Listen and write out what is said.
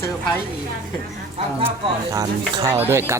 ซอร์ไพรส์อีก ทานข้าวด้วยกัน